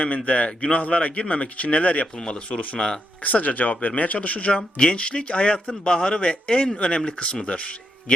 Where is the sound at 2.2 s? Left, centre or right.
Left.